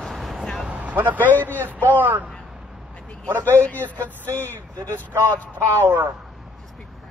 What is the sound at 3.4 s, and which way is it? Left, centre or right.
A man's voice, left.